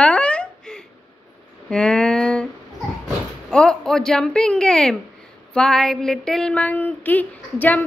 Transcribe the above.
Oh, jumping game. Five little monkey jump.